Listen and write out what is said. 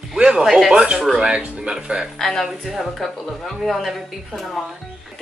We have a whole bunch for real, actually, matter of fact. I know we do have a couple of them. We don't ever be putting them on.